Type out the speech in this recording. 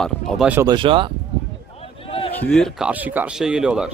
Adaş adaşa ikidir karşı karşıya geliyorlar.